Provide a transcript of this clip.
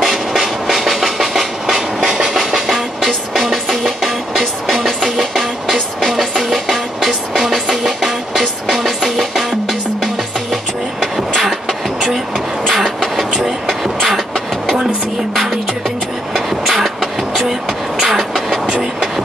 I just wanna see it, I just wanna see it, I just wanna see it, I just wanna see it, I just wanna see it, I just wanna see it drip, drop, drip, drop, drip, drop. Wanna see your body dripping, drip, drop, drip, drop, drip.